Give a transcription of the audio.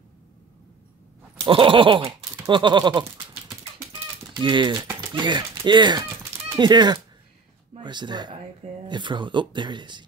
Oh! Oh! Yeah, yeah, yeah, yeah. Where's it at? iPad. It froze. Oh, there it is.